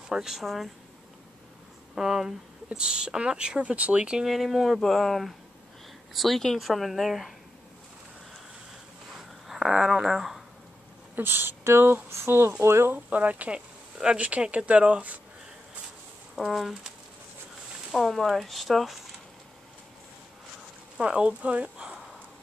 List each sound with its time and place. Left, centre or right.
0.1 s speech: centre
2.0 s speech: centre
4.3 s speech: centre
9.5 s a sound: centre
9.9 s speech: centre
11.1 s speech: right
12.9 s speech: right
16.3 s speech: centre
18.2 s speech: centre
21.0 s speech: right